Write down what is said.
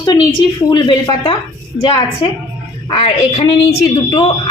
তো নিয়েছি ফুল বেলপাতা যা আছে। আর এখানে নিয়েছি দুটো।